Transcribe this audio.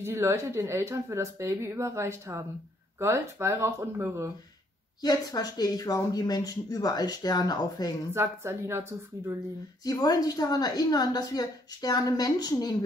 Die die Leute den Eltern für das Baby überreicht haben. Gold, Weihrauch und Myrrhe. Jetzt verstehe ich, warum die Menschen überall Sterne aufhängen, sagt Salina zu Fridolin. Sie wollen sich daran erinnern, dass wir Sterne Menschen den